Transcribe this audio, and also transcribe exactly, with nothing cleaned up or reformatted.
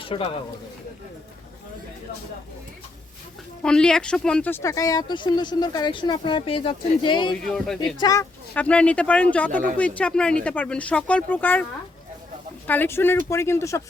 একশো টাকা করে। অনলি একশো পঞ্চাশ টাকায় এত সুন্দর সুন্দর কালেকশন আপনারা পেয়ে যাচ্ছেন। যে ইচ্ছা আপনারা নিতে পারেন, যতটুকু ইচ্ছা আপনারা নিতে পারবেন। সকল প্রকার কালেকশনের উপরে কিন্তু সব।